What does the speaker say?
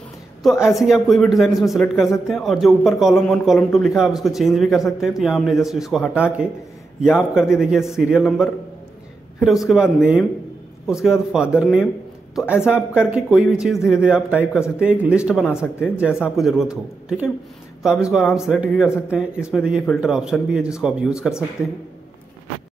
तो ऐसे ही आप कोई भी डिज़ाइन इसमें सेलेक्ट कर सकते हैं और जो ऊपर कॉलम 1 कॉलम 2 लिखा आप इसको चेंज भी कर सकते हैं। तो यहाँ हमने जस्ट इसको हटा के यहाँ आप कर दिया, देखिए सीरियल नंबर, फिर उसके बाद नेम, उसके बाद फादर नेम। तो ऐसा आप करके कोई भी चीज़ धीरे धीरे आप टाइप कर सकते हैं, एक लिस्ट बना सकते हैं जैसा आपको ज़रूरत हो, ठीक है। तो आप इसको आराम से सेलेक्ट भी कर सकते हैं। इसमें देखिए फिल्टर ऑप्शन भी है जिसको आप यूज़ कर सकते हैं।